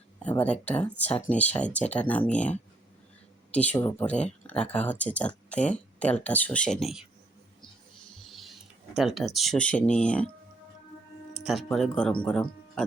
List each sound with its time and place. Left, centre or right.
0.4 s speech: centre
8.2 s speech: centre
11.4 s speech: centre